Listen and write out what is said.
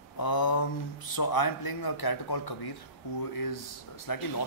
So I'm playing a character called Kabir, who is slightly lost.